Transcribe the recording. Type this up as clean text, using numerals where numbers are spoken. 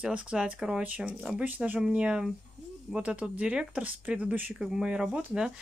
Хотела сказать, короче, обычно же мне вот этот директор с предыдущей как бы моей работы, да,